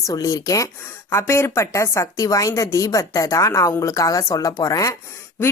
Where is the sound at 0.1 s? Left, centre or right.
Left.